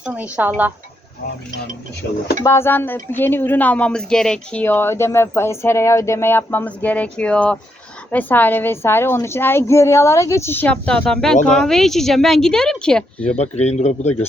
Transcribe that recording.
İnşallah. Amin amin inşallah. Bazen yeni ürün almamız gerekiyor. Ödeme, seraya ödeme yapmamız gerekiyor. Vesaire vesaire. Onun için ay, geriyalara geçiş yaptı adam. Ben kahve içeceğim. Ben giderim ki. Ya bak Raindrop'u da göster.